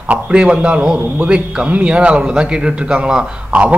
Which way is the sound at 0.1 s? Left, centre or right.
Right.